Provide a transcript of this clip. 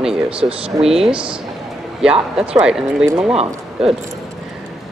Of you. So squeeze. Yeah, that's right. And then leave them alone. Good.